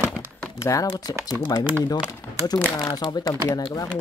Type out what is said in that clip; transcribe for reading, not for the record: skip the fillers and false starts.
Giá nó chỉ có 70.000 thôi. Nói chung là so với tầm tiền này các bác mua.